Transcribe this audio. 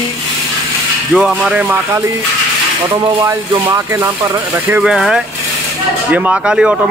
जो हमारे माँ काली ऑटोमोबाइल जो माँ के नाम पर रखे हुए हैं, ये माँ काली।